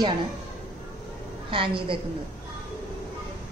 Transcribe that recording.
ആണ് ഹാങ് ചെയ്തേക്കുന്നത്.